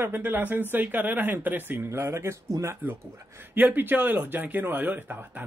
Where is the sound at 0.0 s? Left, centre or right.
Right.